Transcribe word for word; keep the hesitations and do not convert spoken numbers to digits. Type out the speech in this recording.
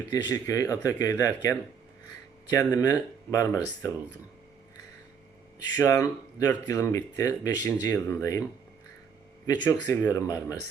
Yeşilköy, Ataköy derken kendimi Marmaris'te buldum. Şu an dört yılım bitti. beşinci yılındayım. Ve çok seviyorum Marmaris'i.